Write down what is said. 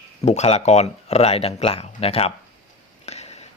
บุคลากรรายดังกล่าวนะครับ